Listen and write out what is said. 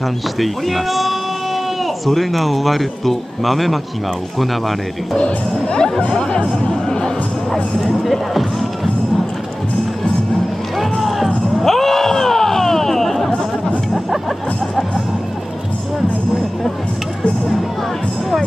散していきます。それが終わると豆まきが行われる。